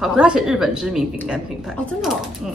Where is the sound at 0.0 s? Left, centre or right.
Centre.